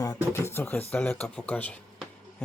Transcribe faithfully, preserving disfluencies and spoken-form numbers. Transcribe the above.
A tak jest trochę z daleka pokażę.